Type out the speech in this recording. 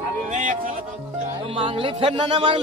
तो मांगली फिर ना मांगली।